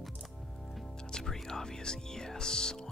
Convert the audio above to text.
That's a pretty obvious yes.